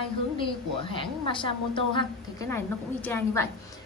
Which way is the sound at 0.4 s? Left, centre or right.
Centre.